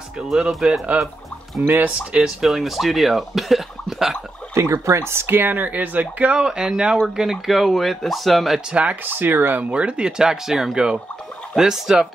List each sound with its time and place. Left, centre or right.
0.3 s speech: centre
0.9 s speech: right
2.1 s speech: centre
4.6 s speech: right
6.4 s speech: centre
8.7 s speech: right; by 12.1 s centre